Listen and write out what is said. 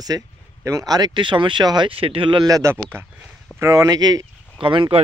এবং আরেকটি সমস্যা হয়, সেটি হলো লেদা পোকা। আপনারা অনেকেই কমেন্ট করেন।